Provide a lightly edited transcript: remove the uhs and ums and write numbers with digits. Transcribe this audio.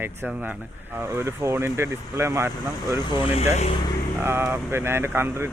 അയച്ചതെന്നാണ്. ഒരു ഫോണിന്റെ ഡിസ്പ്ലേ മാറ്റണം, ഒരു ഫോണിന്റെ പിന്നെ അതിന്റെ കൺട്രി.